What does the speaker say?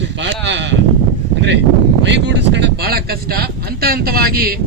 ಬಹಳ ಅಂದ್ರೆ ಮೈಗೂಡಿಸ್ಕೊಳ್ಳೋದು ಬಹಳ ಕಷ್ಟ. ಹಂತ ಹಂತವಾಗಿ.